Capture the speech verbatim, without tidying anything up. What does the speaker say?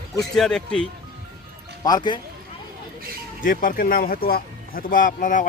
কুষ্টিয়ার একটি পার্কে, যে পার্কের নাম হয়তো হয়তোবা আপনারা।